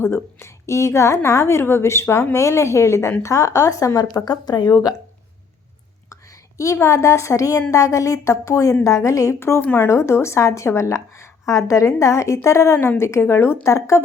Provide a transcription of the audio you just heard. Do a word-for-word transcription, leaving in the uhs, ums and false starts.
ಈಗ ನಾವಿರುವ ವಿಶ್ವ ಮೇಲೆ ಹೇಳಿದಂಥ ಅಸಮರ್ಪಕ ಪ್ರಯೋಗ. ಈ ವಾದ ಸರಿ ಎಂದಾಗಲಿ ತಪ್ಪು ಎಂದಾಗಲಿ ಪ್ರೂವ್ ಮಾಡುವುದು ಸಾಧ್ಯವಲ್ಲ. ಆದ್ದರಿಂದ ಇತರರ ನಂಬಿಕೆಗಳು ತರ್ಕ.